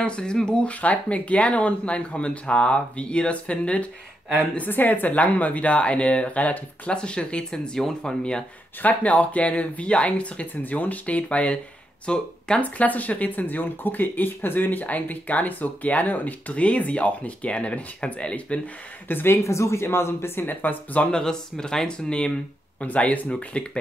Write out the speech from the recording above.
Zu diesem Buch schreibt mir gerne unten einen Kommentar, wie ihr das findet. Es ist ja jetzt seit langem mal wieder eine relativ klassische Rezension von mir. Schreibt mir auch gerne, wie ihr eigentlich zur Rezension steht, weil so ganz klassische Rezensionen gucke ich persönlich eigentlich gar nicht so gerne und ich drehe sie auch nicht gerne, wenn ich ganz ehrlich bin. Deswegen versuche ich immer so ein bisschen etwas Besonderes mit reinzunehmen und sei es nur Clickbait.